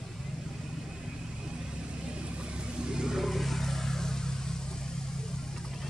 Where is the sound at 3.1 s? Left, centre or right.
Centre.